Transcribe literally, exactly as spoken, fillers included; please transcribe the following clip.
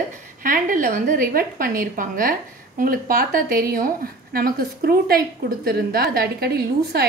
ஹேண்டிலில் வந்து ரிவெட் பண்ணியிருப்பாங்க. உங்களுக்கு பார்த்தா தெரியும். நமக்கு ஸ்க்ரூ டைப் கொடுத்துருந்தா அது அடிக்கடி லூஸ் ஆகிடும்.